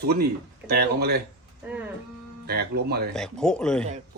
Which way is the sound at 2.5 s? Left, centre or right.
Right.